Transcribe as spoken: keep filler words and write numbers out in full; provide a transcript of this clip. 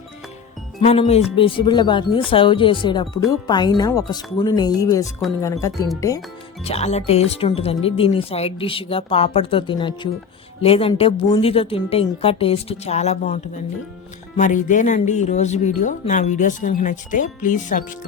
మనం ఈ బిసిబిళ్ళ బాత్ని సర్వ్ చేసేటప్పుడు పైన ఒక స్పూను నెయ్యి వేసుకొని కనుక తింటే చాలా టేస్ట్ ఉంటుందండి. దీన్ని సైడ్ డిష్గా పాపడితో తినచ్చు, లేదంటే బూందీతో తింటే ఇంకా టేస్ట్ చాలా బాగుంటుందండి. మరి ఇదేనండి ఈరోజు వీడియో. నా వీడియోస్ కనుక నచ్చితే ప్లీజ్ సబ్స్క్రైబ్.